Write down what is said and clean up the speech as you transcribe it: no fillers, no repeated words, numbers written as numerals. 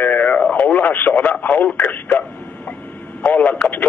Howlaha socda, howl kasta oo la qabto.